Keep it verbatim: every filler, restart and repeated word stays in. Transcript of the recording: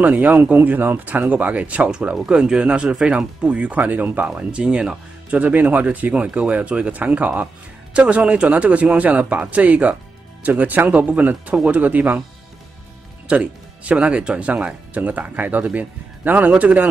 那你要用工具才能才能够把它给撬出来。我个人觉得那是非常不愉快的一种把玩经验哦。就这边的话，就提供给各位做一个参考啊。这个时候呢，你转到这个情况下呢，把这一个整个枪头部分呢，透过这个地方，这里先把它给转上来，整个打开到这边，然后能够这个地方。